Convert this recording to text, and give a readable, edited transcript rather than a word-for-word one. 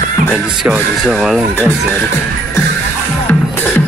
जिस्काउँदैछ मलाई गाइजहरू।